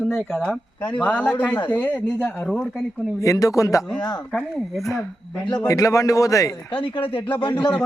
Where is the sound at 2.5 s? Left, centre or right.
Centre.